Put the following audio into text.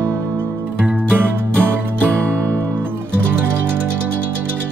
(no speech)